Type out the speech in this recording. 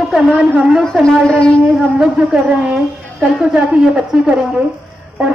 कमान हम लोग संभाल रहे हैं, हम लोग जो कर रहे हैं, कल को जाके ये बच्चे करेंगे। और।